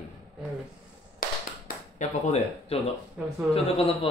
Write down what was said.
やっぱここだよ、ちょうど。ちょうどこのポ